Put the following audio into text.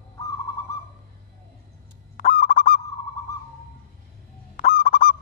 (no speech)